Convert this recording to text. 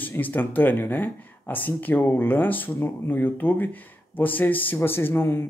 Instantâneo, né? Assim que eu lanço no YouTube, vocês, se vocês não